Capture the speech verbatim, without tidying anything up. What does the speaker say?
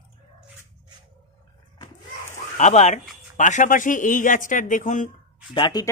আবার পাশাপাশি এই গাছটার দেখুন ডাঁটিটা।